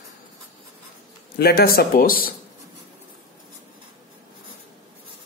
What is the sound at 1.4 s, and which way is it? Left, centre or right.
Speech, left.